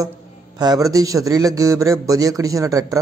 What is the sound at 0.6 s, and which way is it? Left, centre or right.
A man's voice, centre.